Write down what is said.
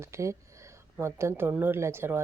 வந்துட்டு மொத்தம் 90 லட்ச ரூபா.